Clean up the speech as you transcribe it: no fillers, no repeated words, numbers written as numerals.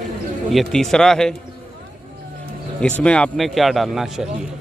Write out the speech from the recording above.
ये तीसरा है, इसमें आपने क्या डालना चाहिए।